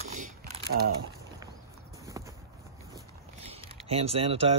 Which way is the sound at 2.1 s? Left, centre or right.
Centre.